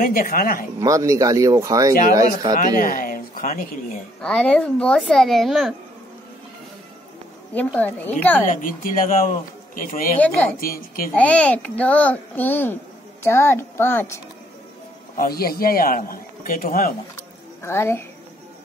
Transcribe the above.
खाना है। मत निकालिए, वो खाएंगे, राइस खाती हैं। खाने के लिए है। अरे बहुत सारे हैं ना। ये गिनती लगाओ के तो 1 2 3 1 2 3 4 5। और ये यार के तो है। अरे।